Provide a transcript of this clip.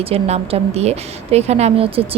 পেজের নামটাম দিয়ে। তো এখানে আমি হচ্ছে।